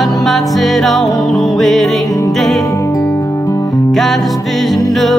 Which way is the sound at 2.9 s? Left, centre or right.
Left.